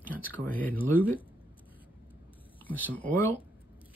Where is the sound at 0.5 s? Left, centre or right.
Centre.